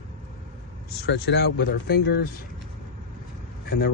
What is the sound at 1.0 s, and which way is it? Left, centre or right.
Speech, left.